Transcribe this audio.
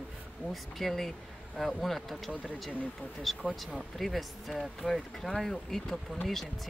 Uspjeli unatoč određenim poteškoćama privesti projekt kraju i to po nižim cijenama.